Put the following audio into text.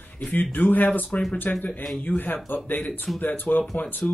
If you do have a screen protector and you have updated to that 12.2,